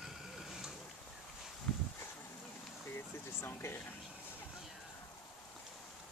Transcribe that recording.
I guess they just don't care. Yeah.